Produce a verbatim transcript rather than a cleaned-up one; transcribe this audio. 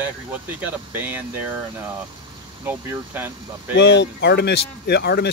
Exactly what they got a band there and a no beer tent, a band. Well, Artemis, Artemis.